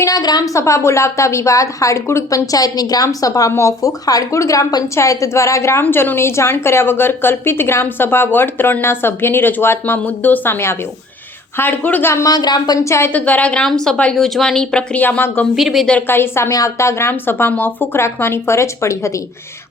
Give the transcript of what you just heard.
વિના ગ્રામસભા બોલાવતા વિવાદ. હાડગુડ પંચાયતની ગ્રામસભા મોકૂફ. હાડગુડ ગ્રામ પંચાયત દ્વારા ગ્રામજનોને જાણ કર્યા વગર કલ્પિત ગ્રામસભા, વોર્ડ 3ના સભ્યની રજૂઆતમાં મુદ્દો સામે આવ્યો. હાડગુડ ગામમાં ગ્રામ પંચાયત દ્વારા ગ્રામસભા યોજવાની પ્રક્રિયામાં ગંભીર બેદરકારી સામે આવતા ગ્રામસભા મોકૂફ રાખવાની ફરજ પડી હતી.